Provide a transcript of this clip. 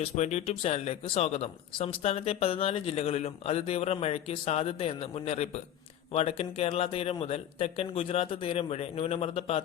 News point YouTube ചാനലിലേക്ക് സ്വാഗതം. സംസ്ഥാനത്തെ 14 ജില്ലകളിലും അതിതീവ്ര മഴയ്ക്ക് സാധ്യതയെന്ന് മുന്നറിയിപ്പ്. വടക്കൻ കേരള തീരം മുതൽ തെക്കൻ ഗുജറാത്ത് തീരം വരെ ന്യൂനമർദ്ദ.